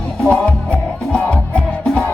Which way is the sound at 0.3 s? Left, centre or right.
Centre.